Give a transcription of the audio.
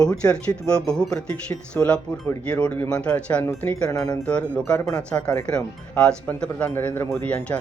बहुचर्चित व बहुप्रतीक्षित सोलापूर होटगी रोड विमानतळाच्या नूतनीकरणानंतर लोकार्पणाचा कार्यक्रम आज पंतप्रधान नरेंद्र मोदी यांच्या.